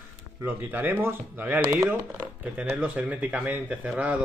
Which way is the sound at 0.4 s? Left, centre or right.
Right.